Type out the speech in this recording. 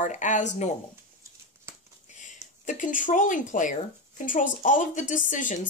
As normal. The controlling player controls all of the decisions.